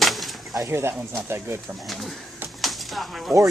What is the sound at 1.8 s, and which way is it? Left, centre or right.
Speech, centre.